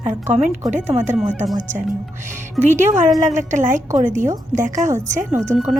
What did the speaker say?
আর comment করে তোমাদের মতামত জানিও। ভিডিও ভালো লাগলে একটা লাইক করে দিও। দেখা হচ্ছে নতুন কোনো।